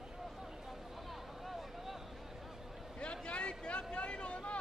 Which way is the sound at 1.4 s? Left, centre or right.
Centre.